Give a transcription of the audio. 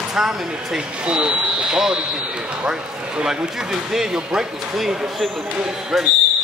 Time it takes for the ball to get there, right? So like what you just did, your break was clean, your shit looked good, it's ready.